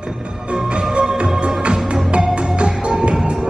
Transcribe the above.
(no speech)